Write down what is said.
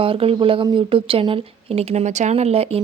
கார்கள் உலகம் YouTube channel. இன்றைக்கி நம்ம சேனலில்.